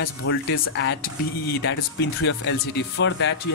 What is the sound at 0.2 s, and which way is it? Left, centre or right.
Speech, left.